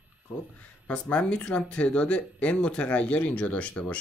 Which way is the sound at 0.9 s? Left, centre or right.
Centre.